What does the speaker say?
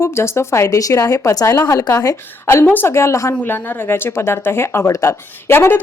खूप जास्त फायदेशीर आहे, पचायला हलका आहे. ऑलमोस्ट सगळ्या लहान मुलांना रव्याचे पदार्थ हे आवडतात. यामध्ये.